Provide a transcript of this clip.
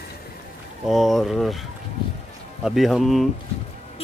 और अभी हम।